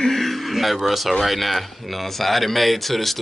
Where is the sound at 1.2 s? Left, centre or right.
Centre.